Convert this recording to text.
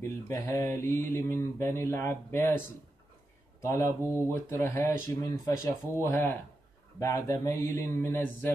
بالبهاليل من بني العباس. طلبوا وتر هاشم فشفوها بعد ميل من الزمان.